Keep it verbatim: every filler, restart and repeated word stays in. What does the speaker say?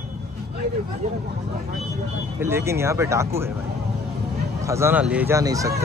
लेकिन यहाँ पे डाकू है भाई, खजाना ले जा नहीं सकते।